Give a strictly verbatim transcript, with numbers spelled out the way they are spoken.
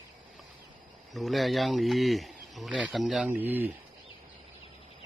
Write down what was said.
ดูแลอย่างดี ดูแลกันอย่างดี